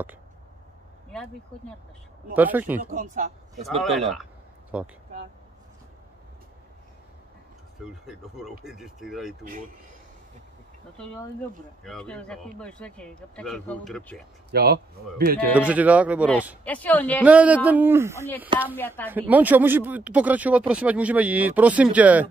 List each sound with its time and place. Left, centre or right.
2.3 s speech: centre
2.9 s speech: right
3.8 s a sound: centre
7.8 s speech: centre
11.8 s speech: centre
14.5 s speech: right
15.5 s speech: centre
16.6 s a woman's voice: centre
17.2 s speech: centre
18.8 s a woman's voice: centre
19.0 s speech: centre